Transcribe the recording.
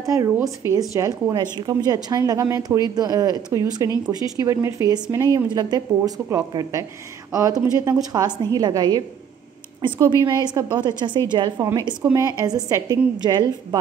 था रोज़ face gel को natural का, मुझे अच्छा नहीं लगा। मैं थोड़ी इसको यूज़ करने की कोशिश की, बट मेरे फेस में ना ये मुझे लगता है पोर्स को क्लॉग करता है, तो मुझे इतना कुछ खास नहीं लगा ये। इसको भी मैं, इसका बहुत अच्छा से जेल फॉर्म है, इसको मैं as a setting jail.